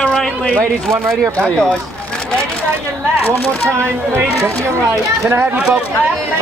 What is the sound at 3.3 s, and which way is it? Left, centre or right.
Speech, right.